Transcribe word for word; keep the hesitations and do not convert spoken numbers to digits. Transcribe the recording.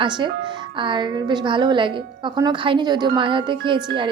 আসে আর বেশ ভালোও লাগে। কখনও খাইনি যদিও, মায়ের হাতে খেয়েছি। আর।